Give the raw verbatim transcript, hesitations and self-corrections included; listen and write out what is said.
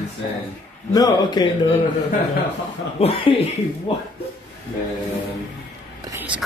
Insane. No, okay, no, no, no, no, no. Wait, what? Man. Please.